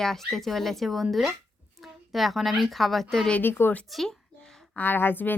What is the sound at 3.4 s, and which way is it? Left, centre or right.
Speech, left.